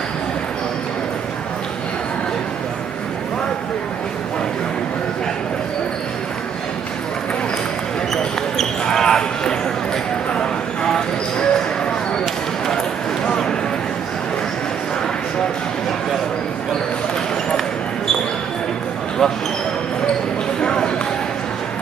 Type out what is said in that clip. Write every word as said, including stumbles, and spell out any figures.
Russian.